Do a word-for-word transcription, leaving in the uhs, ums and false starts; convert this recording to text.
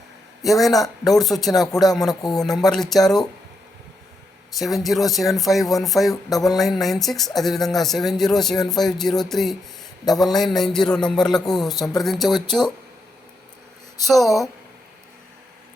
ఏమైనా డౌట్స్ వచ్చినా కూడా మనకు నంబర్లు ఇచ్చారు. Seven zero seven five one five double nine nine six, అదేవిధంగా seven zero seven five zero three double nine nine zero నంబర్లకు సంప్రదించవచ్చు. సో.